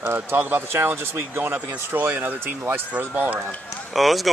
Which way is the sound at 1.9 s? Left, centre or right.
Right.